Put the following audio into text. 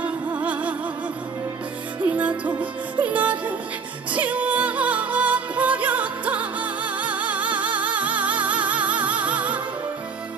나도 너를 지워버렸다.